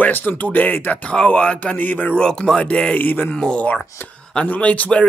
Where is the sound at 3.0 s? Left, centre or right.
Left.